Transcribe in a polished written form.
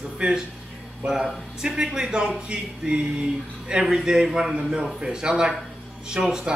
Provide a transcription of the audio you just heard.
Of fish, but I typically don't keep the everyday running the mill fish. I like showstopper.